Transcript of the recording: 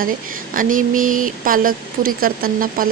आहे. आणि मी पालक पुरी करताना पालक.